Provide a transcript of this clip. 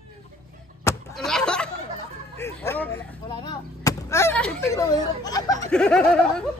Wala na. Ay, ito na, mahirap pala.